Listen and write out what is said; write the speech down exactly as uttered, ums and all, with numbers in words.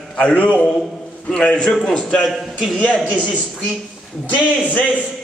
À l'euro, je constate qu'il y a des esprits désespérés.